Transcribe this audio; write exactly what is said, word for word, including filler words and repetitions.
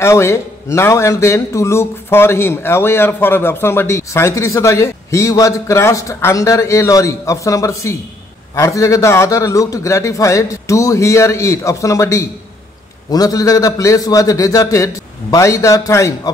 Away now and then to look for him. Away R for হবে, option number D. সাঁত্রিশে দাগে he was crushed under a lorry, option number C. আটত্রিশ দাগে the other looked gratified to hear it, option number D. উনচল্লিশ দাগে the place was deserted by the time.